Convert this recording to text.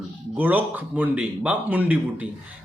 গোরখ মুন্ডি বা মুন্ডি বুটি।